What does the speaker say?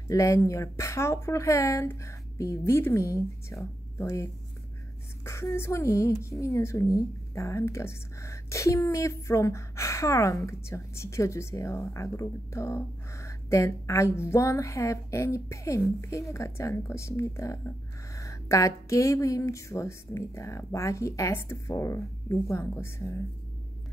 Let your powerful hand be with me. 그쵸? 너의 큰 손이, 힘 있는 손이 나와 함께 하소서. Keep me from harm. 그쵸? 지켜주세요. 악으로부터. Then I won't have any pain. Pain을 갖지 않을 것입니다. God gave him 주었습니다. What he asked for. 요구한 것을.